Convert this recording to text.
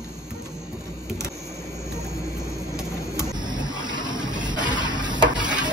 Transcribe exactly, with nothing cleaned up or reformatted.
(no speech)